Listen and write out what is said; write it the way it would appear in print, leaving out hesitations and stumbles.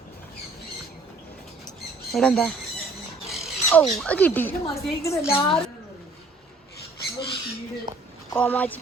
ഇവിടെ എന്താ? ഓ, അത് കിട്ടി. കോമാച്ചി.